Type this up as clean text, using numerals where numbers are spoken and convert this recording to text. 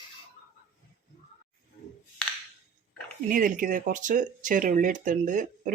ഇനി ഇതിലേക്ക് കുറച്ച് ചെറുള്ളി എടുത്തിട്ടുണ്ട്. ഒരു